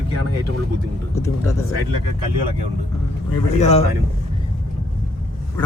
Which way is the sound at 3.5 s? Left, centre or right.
Left.